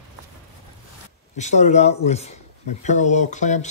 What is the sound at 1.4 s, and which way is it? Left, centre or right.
Speech, centre.